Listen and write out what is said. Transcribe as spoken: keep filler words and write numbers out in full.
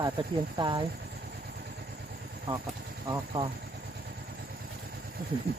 ปลาตะเพียนทราย ออกก่อนออกก่อน